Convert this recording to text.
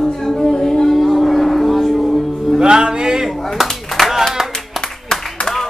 Bravi! Bravi!